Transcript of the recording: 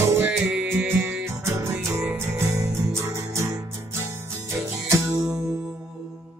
Away from me and you.